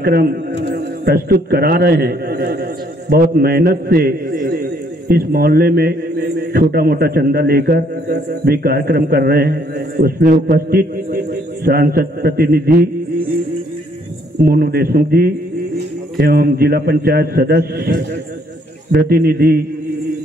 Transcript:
कार्यक्रम प्रस्तुत करा रहे हैं। बहुत मेहनत से इस मोहल्ले में छोटा मोटा चंदा लेकर भी कार्यक्रम कर रहे हैं। उसमें उपस्थित सांसद प्रतिनिधि मोनू देशमुख जी एवं जिला पंचायत सदस्य प्रतिनिधि।